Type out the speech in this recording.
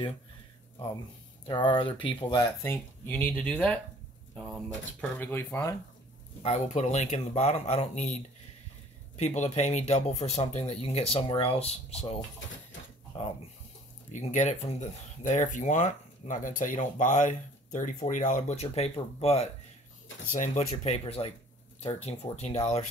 There are other people that think you need to do that. That's perfectly fine. I will put a link in the bottom. I don't need people to pay me double for something that you can get somewhere else. So you can get it from there if you want. I'm not going to tell you don't buy $30, $40 butcher paper, but the same butcher paper is like $13, $14.